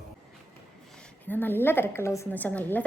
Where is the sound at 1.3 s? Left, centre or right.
Centre.